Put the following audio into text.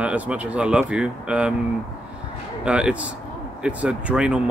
As much as I love you, it's a drain on